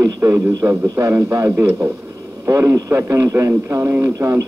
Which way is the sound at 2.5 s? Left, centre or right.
Right.